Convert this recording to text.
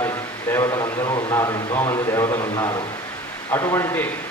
దేవతలందరూ ఉన్నారు, ఎంతోమంది దేవతలు ఉన్నారు. అటువంటి